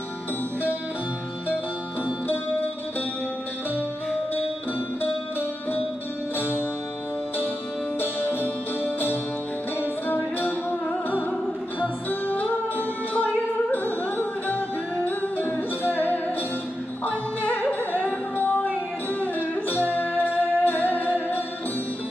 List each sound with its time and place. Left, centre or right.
6.3 s music: left
7.9 s music: left